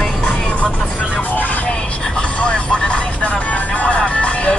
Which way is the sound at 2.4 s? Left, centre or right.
Left.